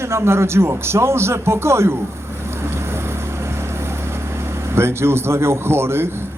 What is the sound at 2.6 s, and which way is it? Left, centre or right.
Vehicle, right.